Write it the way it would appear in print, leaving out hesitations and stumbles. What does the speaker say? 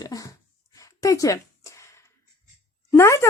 Peki. Nerede